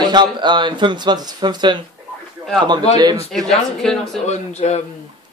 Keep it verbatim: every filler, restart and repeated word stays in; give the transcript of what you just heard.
Ich habe ein fünfundzwanzig zu fünfzehn. Kann man mit Ja, wir wollen leben. uns bedanken und ähm,